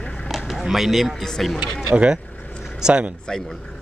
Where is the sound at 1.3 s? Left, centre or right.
Centre.